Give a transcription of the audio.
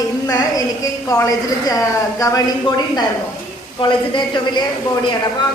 ഇന്ന് എനിക്ക് കോളേജിൽ ഗവേണിംഗ് ബോഡി ഉണ്ടായിരുന്നു. കോളേജിന്റെ ഏറ്റവും വലിയ ബോഡിയാണ്. അപ്പോൾ.